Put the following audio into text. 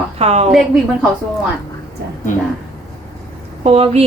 เขา เลขวิ่งมันเขาสูงวด จ้ะ จ้ะ เพราะว่าวิ่ง